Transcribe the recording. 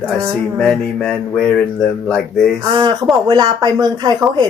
I see many men wearing them like this. เขาบอกเวลาไปเมืองไทยเขาเห็น